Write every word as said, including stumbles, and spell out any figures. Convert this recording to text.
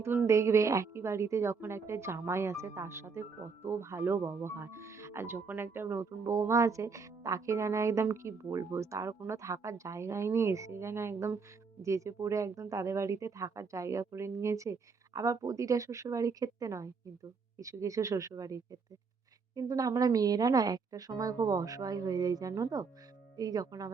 নতুন দেখবে একই বাড়িতে যখন একটা জামাই আসে তার সাথে কত ভালো ব্যবহার, আর যখন একটা নতুন বৌমা আসে তাকে যেন একদম কী বলবো, তার কোনো থাকার জায়গাই নেই, সে যেন একদম যেচে পড়ে একদম তাদের বাড়িতে থাকার জায়গা করে নিয়েছে। আবার প্রতিটা শ্বশুরবাড়ির ক্ষেত্রে নয়, কিন্তু কিছু কিছু শ্বশুরবাড়ির ক্ষেত্রে। কিন্তু না, আমরা মেয়েরা না একটা সময় খুব অসহায় হয়ে যাই, জানো তো। এই যখন।